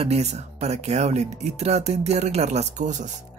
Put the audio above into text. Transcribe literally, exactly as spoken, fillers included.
Vanessa para que hablen y traten de arreglar las cosas.